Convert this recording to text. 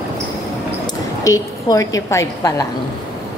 8:45 pa lang.